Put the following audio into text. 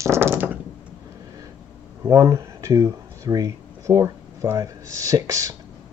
1, 2, 3, 4, 5, 6.